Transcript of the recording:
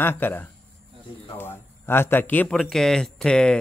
Máscara. Sí, cabal. Hasta aquí porque.